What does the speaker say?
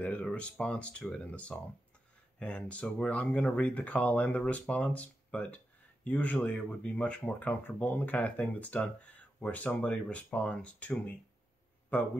There's a response to it in the psalm. And so I'm going to read the call and the response, but usually it would be much more comfortable and the kind of thing that's done where somebody responds to me. But